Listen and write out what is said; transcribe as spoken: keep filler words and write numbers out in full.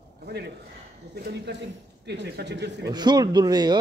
Cavaliere, nu că nu-i place tece, face găsime. Șuldure.